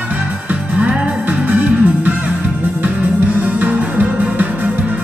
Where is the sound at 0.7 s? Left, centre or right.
Right.